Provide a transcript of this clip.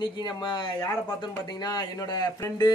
இன்னைக்கு நம்ம யாரை பார்த்தோம்னு பார்த்தீங்கன்னா என்னோட ஃப்ரெண்டு.